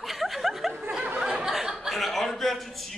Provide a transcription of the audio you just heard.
And I autographed it so you